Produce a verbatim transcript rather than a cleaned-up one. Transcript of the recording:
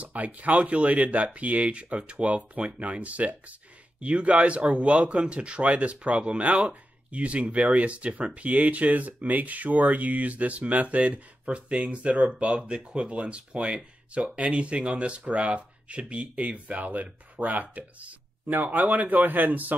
I calculated that pH of twelve point nine six. You guys are welcome to try this problem out using various different pHs. Make sure you use this method for things that are above the equivalence point. So anything on this graph should be a valid practice. Now I want to go ahead and